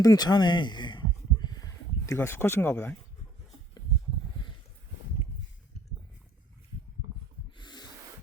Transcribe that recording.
등차네. 네가 수컷인가 보다.